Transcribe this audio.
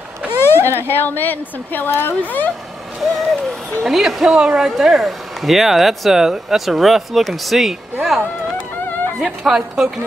And a helmet and some pillows. I need a pillow right there. Yeah, that's a rough looking seat. Yeah. Zip ties poking.